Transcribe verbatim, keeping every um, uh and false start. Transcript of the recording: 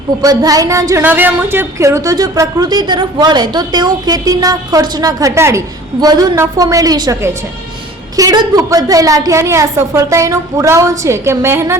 ભૂપતભાઈના જણાવ્યા મુજબ, ખેડૂતો જો પ્રકૃતિ તરફ વળે તો તેઓ ખેતીના ખર્ચના ઘટાડી વધુ નફો મેળવી શકે છે. ખેડૂત ભૂપતભાઈ લાઠિયાની આ સફળતા એનો પુરાવો છે કે મહેનત.